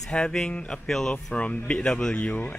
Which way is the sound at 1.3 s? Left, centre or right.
Left.